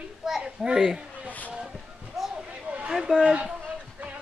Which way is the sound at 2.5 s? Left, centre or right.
Right.